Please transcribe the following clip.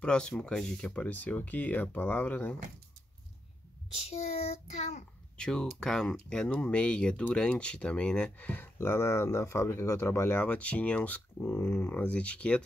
Próximo kanji que apareceu aqui é a palavra, né? Chukan. Chukan é no meio, é durante também, né? Lá na fábrica que eu trabalhava tinha umas etiquetas.